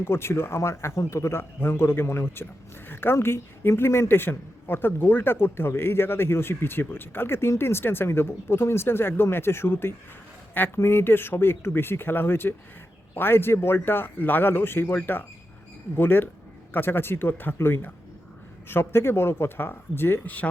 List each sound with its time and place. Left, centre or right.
0.0 s a man's voice: left